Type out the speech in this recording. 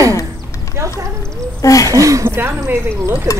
Y'all sound amazing. Sound amazing, look amazing.